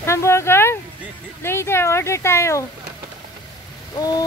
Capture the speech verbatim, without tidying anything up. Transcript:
Hamburger? Later, order tayo. Oh.